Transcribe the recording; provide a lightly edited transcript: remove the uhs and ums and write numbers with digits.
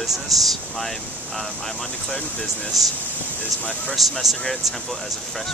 Business. I'm undeclared in business. It is my first semester here at Temple as a freshman.